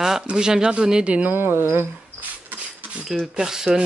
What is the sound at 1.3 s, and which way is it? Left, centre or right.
Speech, right.